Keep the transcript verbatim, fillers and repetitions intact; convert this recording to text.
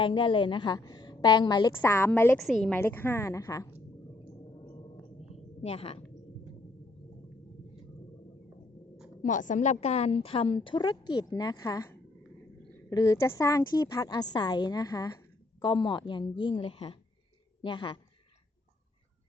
งได้เลยนะคะ แปลงหมายเลขสามหมายเลขสี่หมายเลขห้านะคะ เนี่ยค่ะ เหมาะสำหรับการทำธุรกิจนะคะ หรือจะสร้างที่พักอาศัยนะคะ ก็เหมาะอย่างยิ่งเลยค่ะ เนี่ยค่ะ